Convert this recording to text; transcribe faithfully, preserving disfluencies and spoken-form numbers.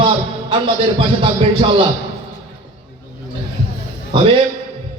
আমাদের পাশে থাকবে ইনশাআল্লাহ। আমি।